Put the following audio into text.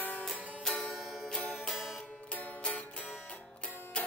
(no speech)